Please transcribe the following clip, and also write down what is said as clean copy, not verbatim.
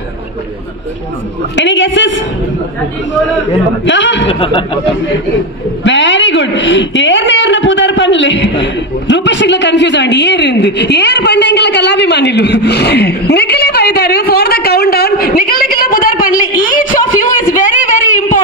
Any guesses? Very good. ಏರ್ನ ಏರ್ನ ಪುದರ್ ಪನ್ಲೆ. Rupesh confuse and ಏರಿಂದು air ಪಂಡೆಂಗೆಲ್ಲ ಕಲಾಭಿಮಾನಿಲು ನಿಖಲೆ ಬೈದಾರು for the count down. Nikhil ನಿಖಲ ಪುದರ್ ಪನ್ಲೆ. Each of you is very very important.